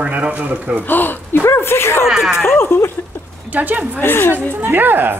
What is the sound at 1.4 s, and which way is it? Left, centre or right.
Speech, left.